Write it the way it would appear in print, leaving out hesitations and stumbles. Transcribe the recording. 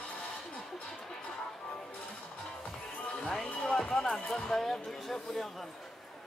91 run हान्छन् Dai, 200 पुर्याउँछन्।